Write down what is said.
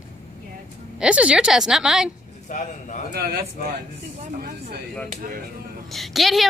Yeah, This is your test, not mine. Is it tied in a knot? No, that's mine. I'm gonna say. Get him.